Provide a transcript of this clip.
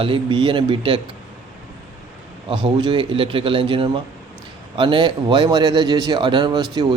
ખાલી બીઈ અને બીટેક હોવું જોઈએ ઇલેક્ટ્રિકલ એન્જિનિયરમાં અને વય મર્યાદા જે છે 18 વર્ષથી.